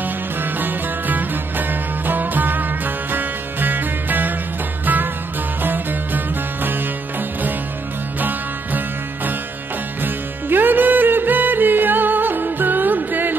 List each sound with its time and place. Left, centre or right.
0.0 s music: right
8.2 s music: right